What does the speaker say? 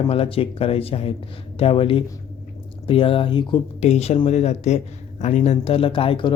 मला चेक करायचे आहेत. त्यावेळी प्रिया ही खूप टेन्शनमध्ये जाते आणि नंतरला काय करू.